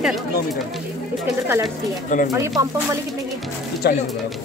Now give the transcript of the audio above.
9 metre. इसके अंदर colours भी है। कलर। और ये पम पम वाले कितने की? ये 40 रुपये।